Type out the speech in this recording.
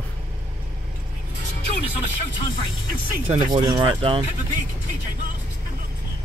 Join us on a Showtime break and see. Turn the volume right down. Peppa Pig, PJ Masks, and lots more.